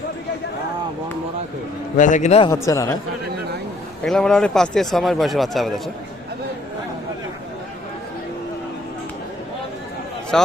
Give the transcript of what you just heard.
বেচা কিনা হচ্ছে না, না এগুলো মোটামুটি 5 থেকে 6 মাস বয়সের বাচ্চা হবে দর্শক।